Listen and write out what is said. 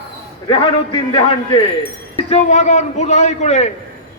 Rehan Uddin রেহানকে। Wagon বোঝাই করে।